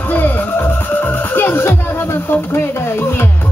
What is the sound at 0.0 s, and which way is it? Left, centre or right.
Music, left.